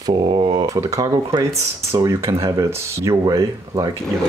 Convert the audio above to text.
For the cargo crates, so you can have it your way, like either